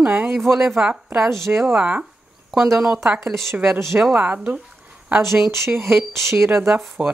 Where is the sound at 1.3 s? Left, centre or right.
Right.